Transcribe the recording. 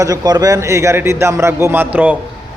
যোগাযোগ করবেন। এই গাড়িটির দাম রাখবো মাত্র